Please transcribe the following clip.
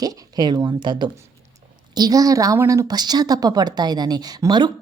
ಹೇಳುವಂಥದ್ದು. ಈಗ ರಾವಣನು ಪಶ್ಚಾತ್ತಾಪ ಪಡ್ತಾ ಇದ್ದಾನೆ. ಮರು.